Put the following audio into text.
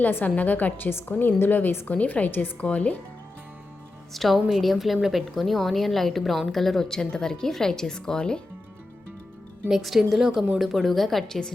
ఇలా సన్నగా కట్ చేసుకొని ఇందులో వేసుకొని ఫ్రై చేసుకోవాలి. స్టవ్ మీడియం ఫ్లేమ్లో పెట్టుకొని onion light brown colour వచ్చేంత వరకు ఫ్రై చేసుకోవాలి. నెక్స్ట్ ఇందులో ఒక 3 పొడువుగా కట్ చేసిన